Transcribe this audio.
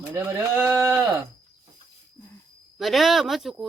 มาเด้อมาเด้อ มาเด้อมาสุขุ